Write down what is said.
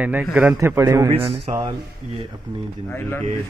ग्रंथ पढ़े हुए 24 साल ये अपनी जिंदगी के।